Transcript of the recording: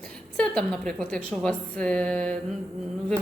Це там, наприклад, якщо у вас ви